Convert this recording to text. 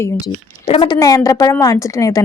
ചെയ്യും. ഇവിടെ മറ്റേ നേന്ത്രപ്പഴം വാങ്ങിച്ചിട്ടുണ്ടെങ്കിൽ തന്നെ.